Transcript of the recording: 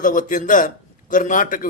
ವತಿಯಿಂದ ಕರ್ನಾಟಕ.